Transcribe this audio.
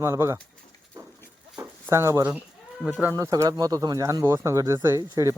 तुम्हाला बघा, सांगा बरं मित्रांनो, सगळ्यात महत्त्वाचं म्हणजे अनुभव असणं गरजेचं आहे शेळी.